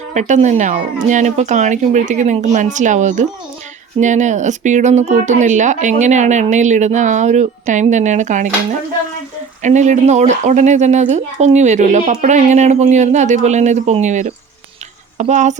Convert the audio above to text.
പെട്ടെന്ന് തന്നെ ആവും. ഞാനിപ്പോൾ കാണിക്കുമ്പോഴത്തേക്ക് നിങ്ങൾക്ക് മനസ്സിലാവും അത്. ഞാൻ സ്പീഡൊന്നും കൂട്ടുന്നില്ല. എങ്ങനെയാണ് എണ്ണയിലിടുന്ന ആ ഒരു ടൈം തന്നെയാണ് കാണിക്കുന്നത്. എണ്ണയിലിടുന്ന ഉടനെ തന്നെ അത് പൊങ്ങി വരുമല്ലോ. പപ്പടം എങ്ങനെയാണ് പൊങ്ങി വരുന്നത് അതേപോലെ തന്നെ ഇത് പൊങ്ങി വരും. അപ്പോൾ ആ.